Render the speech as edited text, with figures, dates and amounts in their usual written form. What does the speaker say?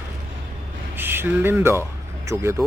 실린더 쪽에도.